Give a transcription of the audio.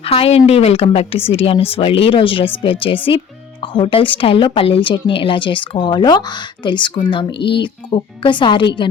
Hi అండి, welcome back to Siri Anu's world. ఈరోజు recipe వచ్చేసి హోటల్ స్టైల్లో పల్లీల చట్నీ ఎలా చేసుకోవాలో తెలుసుకుందాం. ఈ ఒక్కసారి.